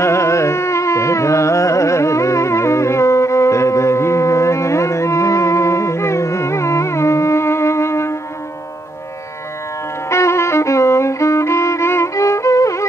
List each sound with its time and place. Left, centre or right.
0.0 s carnatic music: left
10.0 s music: left